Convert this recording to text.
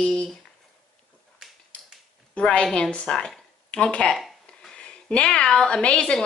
The right hand side. Okay. Now, amazingly,